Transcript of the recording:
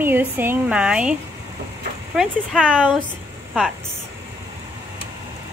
Using my Princess House pots.